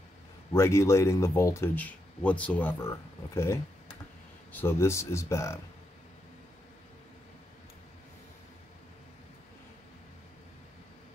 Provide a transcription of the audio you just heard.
regulating the voltage whatsoever, okay? So this is bad.